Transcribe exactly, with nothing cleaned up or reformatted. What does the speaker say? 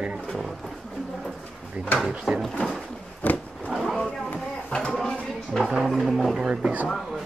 Ito. Vintage din, oh. Ang dami ng mga Barbies, oh.